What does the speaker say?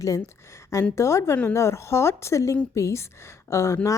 Length. And third one வந்து அவர் hot selling piece.